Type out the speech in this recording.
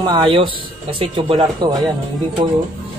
Maayos kasi tubular to. Ayan, oh, hindi po.